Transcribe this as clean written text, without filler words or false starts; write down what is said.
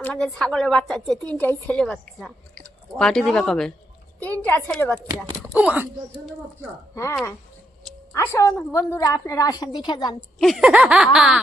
আমাদের ছাগলের বাচ্চা হচ্ছে তিনটাই ছেলে বাচ্চা। পার্টি দিবা কবে? তিনটা ছেলে বাচ্চা। হ্যাঁ, আসুন বন্ধুরা, আপনারা আসেন, দেখে যান।